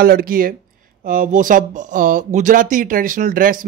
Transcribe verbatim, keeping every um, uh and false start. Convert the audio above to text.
लड़की है, वो सब गुजराती ट्रेडिशनल ड्रेस।